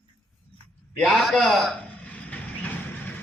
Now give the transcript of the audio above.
ಯಾಕ?